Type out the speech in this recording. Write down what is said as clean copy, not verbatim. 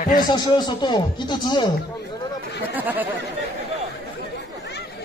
Sasho Soto, kitütsü.